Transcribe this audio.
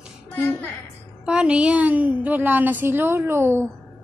Mama. Paano yan? Wala na si Lolo.